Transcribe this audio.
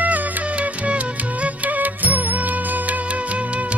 (no speech)